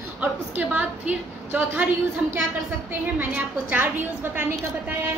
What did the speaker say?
और उसके बाद फिर चौथा रीयूज़ हम क्या कर सकते हैं, मैंने आपको 4 रीयूज़ बताने का बताया।